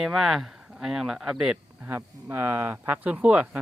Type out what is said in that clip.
มาอะหยังล่ะอัปเดตนะครับผักสวนครัวนะ